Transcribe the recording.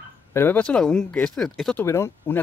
Pero me pasó estos tuvieron una